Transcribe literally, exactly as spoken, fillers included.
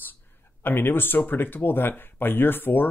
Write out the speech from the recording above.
I mean, it was so predictable that by year four,